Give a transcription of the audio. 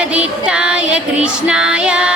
దిట్టాయ కృష్ణాయ.